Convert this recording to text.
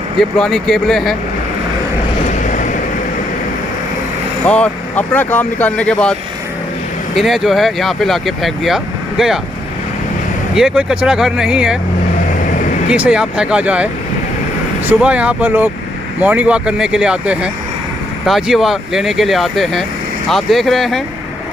ये पुरानी केबलें हैं और अपना काम निकालने के बाद इन्हें जो है यहाँ पे लाके फेंक दिया गया। ये कोई कचरा घर नहीं है कि इसे यहाँ फेंका जाए। सुबह यहाँ पर लोग मॉर्निंग वॉक करने के लिए आते हैं, ताज़ी हवा लेने के लिए आते हैं। आप देख रहे हैं।